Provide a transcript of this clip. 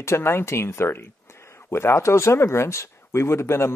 to 1930. Without those immigrants, we would have been a